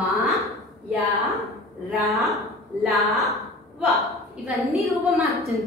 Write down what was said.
య, ర, ల, వ ఇవన్నీ రూపం మార్చింది.